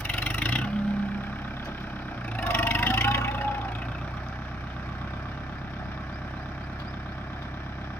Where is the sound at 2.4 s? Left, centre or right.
Left.